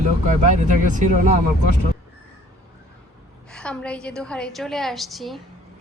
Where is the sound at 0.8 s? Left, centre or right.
Right.